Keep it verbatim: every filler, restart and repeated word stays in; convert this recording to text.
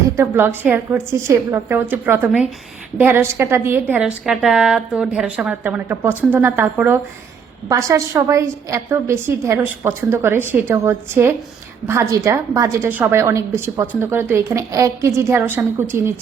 একটা blog share করছি, সেই ব্লগটা হচ্ছে প্রথমে ঢেঁড়স কাটা দিয়ে। ঢেঁড়স কাটা তো ঢেঁড়স আমার তেমন একটা পছন্দ না, তারপরও বাসার সবাই এত বেশি ঢেঁড়স পছন্দ করে, সেটা হচ্ছে ভাজিটা। ভাজিটা সবাই অনেক বেশি পছন্দ করে। তো এখানে এক কেজি ঢেঁড়স আমি কুচিয়ে নিচ্ছি।